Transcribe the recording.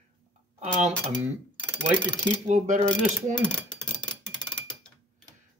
I like the teeth a little better on this one.